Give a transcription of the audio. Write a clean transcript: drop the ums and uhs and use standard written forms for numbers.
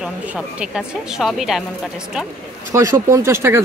সব ঠিক আছে, সবই diamond cut stone. 650 টাকা।